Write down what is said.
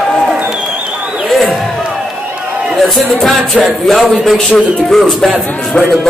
Yeah. That's in the contract. We always make sure that the girls' bathroom is right above.